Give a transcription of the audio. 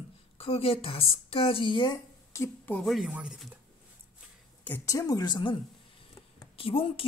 크게 다섯 가지의 기법을 이용하게 됩니다. 개체 무결성은 기본.